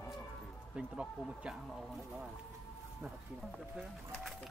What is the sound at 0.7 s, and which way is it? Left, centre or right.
Speech, centre.